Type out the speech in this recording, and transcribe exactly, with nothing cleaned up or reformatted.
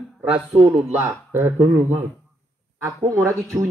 Rasulullah. Rasulullah. Akuong'ora gi chuny.